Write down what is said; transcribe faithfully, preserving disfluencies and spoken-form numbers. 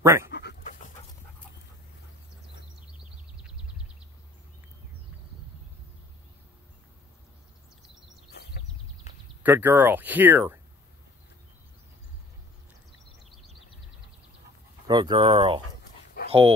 Remy. Good girl. Here. Good girl. Hold.